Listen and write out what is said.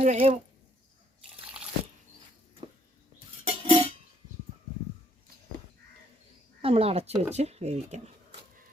നമ്മൾ അടച്ചു വെച്ച് വേവിക്കാം.